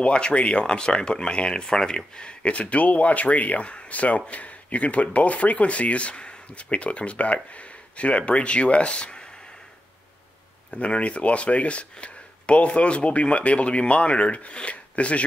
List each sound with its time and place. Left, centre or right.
0.0 s speech: left
10.7 s speech: left